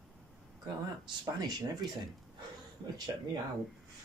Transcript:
Look at that, Spanish and everything. Check me out.